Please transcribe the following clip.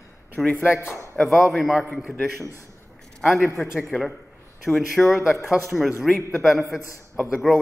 To reflect evolving market conditions, and in particular, to ensure that customers reap the benefits of the growing